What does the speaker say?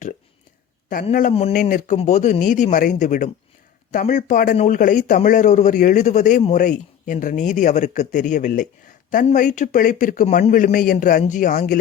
தன்னலம் முன்னே நிற்கும் போது நீதி மறைந்துவிடும். தமிழ் பாட நூல்களை தமிழர் ஒருவர் எழுதுவதே முறை என்ற நீதி அவருக்கு தெரியவில்லை. தன் வயிற்று பிழைப்பிற்கு மண் விழுமே என்று அஞ்சி ஆங்கில